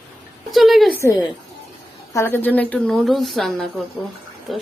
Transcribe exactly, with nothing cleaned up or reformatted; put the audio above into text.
চলে গেছে। ফালাকের জন্য একটু নুডলস রান্না করব। তো।